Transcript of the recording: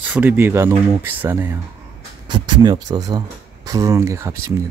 수리비가 너무 비싸네요. 부품이 없어서 부르는 게 값입니다.